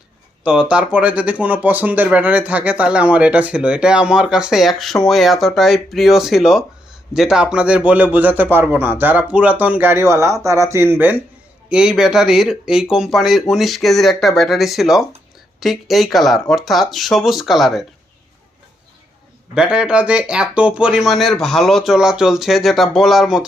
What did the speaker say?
তো তারপরে যদি কোনো পছন্দের ব্যাটারি থাকে তাহলে আমার এটা ছিল। এটা আমার কাছে এক সময় এতটাই প্রিয় ছিল যেটা আপনাদের বলে বোঝাতে পারবো না। যারা পুরাতন গাড়িওয়ালা তারা চিনবেন। এই ব্যাটারির, এই কোম্পানির 19 কেজির একটা ব্যাটারি ছিল, ঠিক এই কালার, অর্থাৎ সবুজ কালারের। ব্যাটারিটা যে এত পরিমাণের ভালো চলা চলছে যেটা বলার মতো।